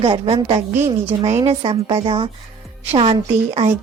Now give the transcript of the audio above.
గర్వం తగ్గి నిజమైన సంపద, శాంతి,